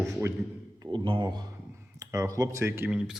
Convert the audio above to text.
Одного хлопця, який мені підказав.